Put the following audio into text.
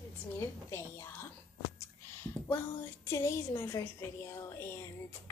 It's me, Nevaeh. Well, today is my first video, and